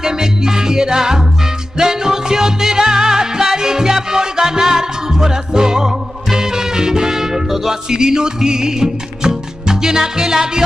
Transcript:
Que me quisiera, renuncio te da caricia por ganar tu corazón. Pero todo ha sido inútil y en aquel adiós.